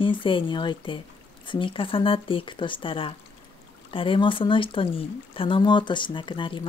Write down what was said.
人生において積み重なっていくとしたら、誰もその人に頼もうとしなくなりま